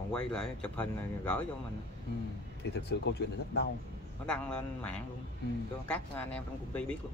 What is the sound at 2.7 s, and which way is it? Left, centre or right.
Speech, left.